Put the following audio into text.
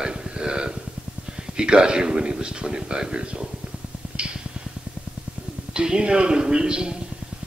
He got here when he was 25 years old. Do you know the reason?